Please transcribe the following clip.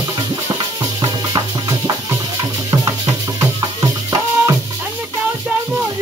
(no speech)